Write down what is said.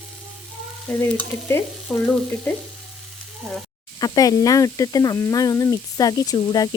ഇത് ഇട്ടിട്ട് ഫുള്ളും ഇട്ടിട്ട് അപ്പോൾ എല്ലാം ഇട്ടിട്ട് നന്നായി ഒന്ന് മിക്സാക്കി ചൂടാക്കി.